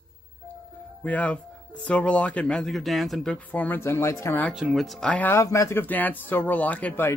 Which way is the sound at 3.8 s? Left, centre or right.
Left.